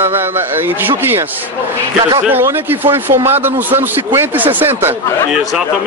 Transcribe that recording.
Em Tijuquinhas. Naquela colônia que foi formada nos anos 50 e 60. Exatamente.